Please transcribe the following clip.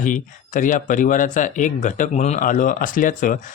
तर या परिवाराचा एक घटक म्हणून आलो असल्याचं.